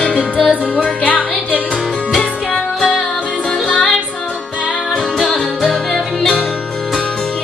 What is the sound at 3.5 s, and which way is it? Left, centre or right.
Music, centre.